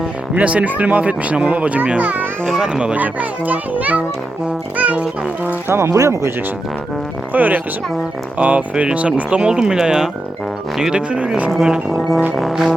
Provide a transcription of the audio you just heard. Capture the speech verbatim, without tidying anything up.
Mila, senin üstünü mahvetmişsin ama babacım ya. Efendim babacım. Tamam, buraya mı koyacaksın? Koy oraya kızım. Aferin, sen usta mı oldun Mila ya? Ne kadar güzel örüyorsun böyle.